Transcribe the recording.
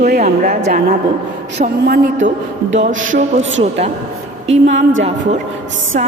আমরা জানাবো। সম্মানিত দর্শক ও শ্রোতা, ইমাম জাফর।